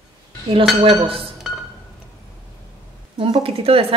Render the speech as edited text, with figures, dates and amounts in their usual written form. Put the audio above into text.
Y los huevos. Un poquitito de sal.